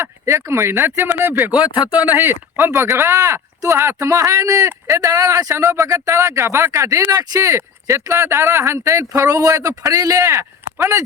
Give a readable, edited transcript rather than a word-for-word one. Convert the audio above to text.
એક મહિનાથી મને ભેગો થતો નહીં, પણ ભગલા તું હાથમાં હે ને એ દાડા શનો ભગત તારા ગાભા કાઢી નાખશે. જેટલા દાડા હંતાઈને ફરવું હોય તો ફરી લે, પણ.